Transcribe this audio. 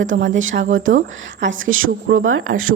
তোমাদের স্বাগত। আজকে শুক্রবার, আর।